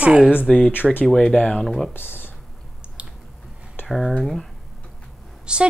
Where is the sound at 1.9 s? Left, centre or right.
Left.